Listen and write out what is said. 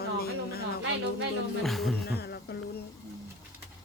ออกให้ลมมันออกไล่ลมไล่ลมมัน ลุ้นนะคะเราก็ลุ้น